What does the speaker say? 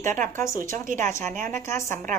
ต้อนรับเข้าสู่ช่องธิดาชาแนลนะคะสำหรับ